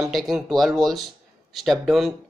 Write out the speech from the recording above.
I'm taking 12 volts step down.